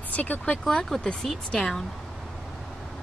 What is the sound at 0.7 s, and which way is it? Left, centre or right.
Speech, centre.